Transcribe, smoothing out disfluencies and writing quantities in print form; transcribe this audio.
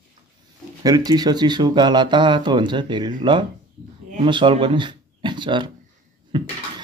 फेरि चिसो चिसो उकाला तातो हुन्छ फेरि। ल म सल्भ गर्ने सर।